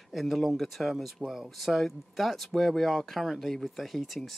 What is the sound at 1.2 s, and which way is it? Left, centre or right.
Speech, centre.